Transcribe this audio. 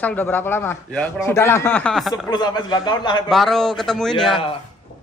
Udah berapa lama? Ya, kurang Sudah lama. 10 sampai 9 tahun lah. Baru ketemu ini ya.